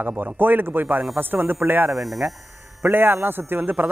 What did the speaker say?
போகிறோம். கோயிலுக்கு போய் பாருங்கள். ஃபஸ்ட்டு வந்து பிள்ளையாரை வேண்டுங்க. பிள்ளையாரெல்லாம் சுற்றி வந்து.